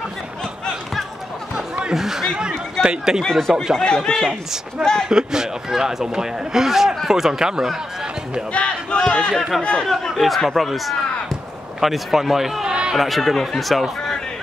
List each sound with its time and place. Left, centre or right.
2.0 s a man's voice: centre
2.8 s speech: right
3.3 s speech: centre
4.8 s a man's voice: centre
8.5 s speech: left
9.8 s speech: centre